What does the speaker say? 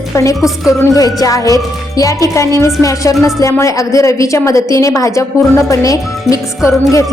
पणे कुस्करून घ्यायच्या आहेत. या ठिकाणी मी स्मॅशर नसल्यामुळे अगदी रवीच्या मदतीने भाज्या पूर्णपणे मिक्स करून घेतल्या.